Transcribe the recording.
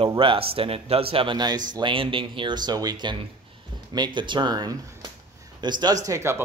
rest, and it does have a nice landing here so we can make the turn. This does take up a